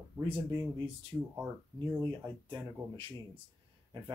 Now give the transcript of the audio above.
Reason being, these two are nearly identical machines. In fact,